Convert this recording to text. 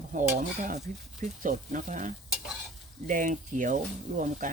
หอมค่ะพริกสดนะคะ แดงเขียวรวมกัน